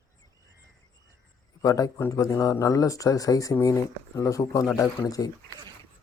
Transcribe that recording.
இப்போ அட்டாக் பண்ணிச்சு பார்த்தீங்களா? நல்ல சைஸு மீன், நல்லா சூப்பராக வந்து அட்டாக் பண்ணிச்சு.